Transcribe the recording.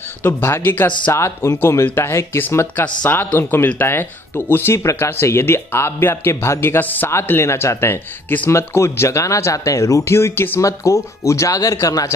तो भाग्य का साथ उनको मिलता है, किस्मत का साथ उनको मिलता है। तो उसी प्रकार से यदि आप भी आपके भाग्य का साथ लेना चाहते हैं, किस्मत को जगाना चाहते हैं, रूठी हुई किस्मत को उजागर करना चाहते